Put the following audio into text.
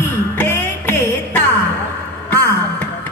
T D Ta A.